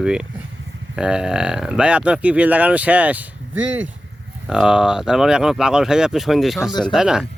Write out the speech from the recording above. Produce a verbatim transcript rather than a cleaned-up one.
হ্যাঁ, ভাই আপনার কি পেঁয়াজ লাগানো শেষ? জি। ও, তার মানে এখন পাগল সাইজে আপনি সন্দেশ খাচ্ছেন, তাই না?